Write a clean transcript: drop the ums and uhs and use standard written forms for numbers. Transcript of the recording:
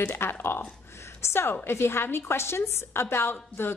At all. So if you have any questions about the